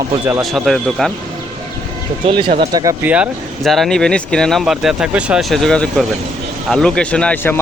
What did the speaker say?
জেলা সদরের দোকান। তো 40,000 টাকা পেয়ার, যারা নিবেন স্ক্রিনে নাম্বার দেওয়া থাকবে, সরাসরি যোগাযোগ করবেন। আর লোকেশনে আইসা।